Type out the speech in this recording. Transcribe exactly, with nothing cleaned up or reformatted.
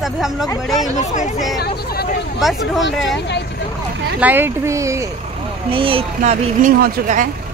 अभी हम लोग बड़े ही मुश्किल से बस ढूंढ रहे हैं, लाइट भी नहीं है इतना, अभी इवनिंग हो चुका है।